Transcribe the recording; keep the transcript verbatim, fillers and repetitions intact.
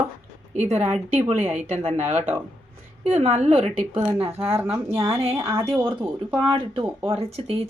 ഇതൊരു അടിപൊളി ഐറ്റം തന്നെ കേട്ടോ. ഇത് നല്ലൊരു ടിപ്പ് തന്നെ. കാരണം ഞാൻ ആദ്യം ഓർത്തു ഒരുപാടിട്ട് ഉരച്ച് തേച്ച്.